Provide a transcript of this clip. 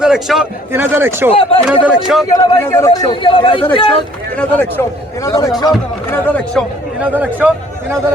3100, 3100, 3100, 3100, 3100, 3100, 3100, 3100, 3100, 3000।